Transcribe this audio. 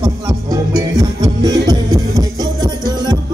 ฟังลำโอ้แม่งามคนนี้ไปเมืองไทยเขาได้เธอแล้ว